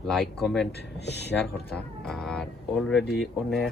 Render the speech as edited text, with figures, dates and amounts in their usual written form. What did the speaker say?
Like, comment, share করতা। আর already অনেক।